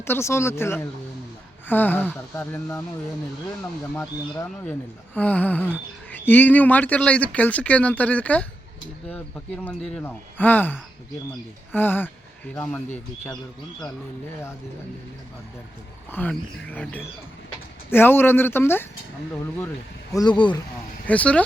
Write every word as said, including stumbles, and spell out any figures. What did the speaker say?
ಥರ ಸವಲತ್ತಿಲ್ಲ. ಏನಿಲ್ಲ ರೀ, ಏನಿಲ್ಲ. ಹಾಂ ಹಾಂ. ಸರ್ಕಾರದಿಂದಾನು ಏನಿಲ್ಲ ರೀ, ನಮ್ಮ ಜಮಾತ್ಲಿಂದ್ರಾನು ಏನಿಲ್ಲ. ಹಾಂ ಹಾಂ ಹಾಂ ಈಗ ನೀವು ಮಾಡ್ತಿರಲ್ಲ, ಇದಕ್ಕೆ ಕೆಲ್ಸಕ್ಕೆ ಏನಂತಾರೆ ಇದಕ್ಕೆ? ಇದು ಫಕೀರ್ ಮಂದಿ ರೀ ನಾವು. ಹಾಂ. ಫಕೀರ್ ಮಂದಿ. ಹಾಂ ಹಾಂ. ಪೀರಾ ಮಂದಿ ಭಿಕ್ಷಾ ಬೇಡ್ಕೊಂತ ಅಲ್ಲಿ ಇಲ್ಲಿ ಅದು ಅಲ್ಲಿ ಇಲ್ಲಿ ಅಡ್ಡಾಡ್ತೀವಿ. ಹಾಂ, ಅಡ್ಡಿಲ್ಲ. ಯಾವ ಊರು ಅಂದ್ರೆ ತಮ್ಮದು? ನಮ್ದು ಹುಲ್ಗೂರು ರೀ. ಹುಲಗೂರು. ಹಾಂ. ಹೆಸರು?